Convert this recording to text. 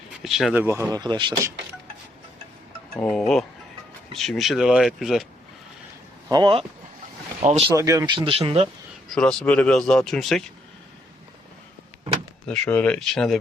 İçine de bir bakalım arkadaşlar. Oo, içi de gayet güzel. Ama alışılagelmişin dışında şurası böyle biraz daha tümsek. Bir de şöyle içine de.